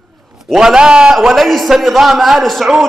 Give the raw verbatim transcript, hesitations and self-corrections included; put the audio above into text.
ولا وليس نظام آل سعود.